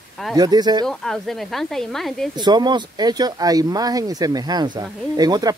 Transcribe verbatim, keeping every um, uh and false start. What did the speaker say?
Ah, Dios dice, a semejanza e imagen, dice. Somos hechos a imagen y semejanza. Imagínese. En otras